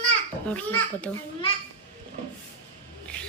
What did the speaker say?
ನೋಡ್ತಿರ್ಬೋದು.